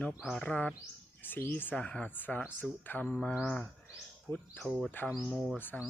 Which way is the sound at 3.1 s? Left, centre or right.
Centre.